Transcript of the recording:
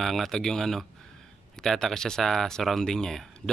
Nangangatog yung ano. Nagtataka siya sa surrounding niya.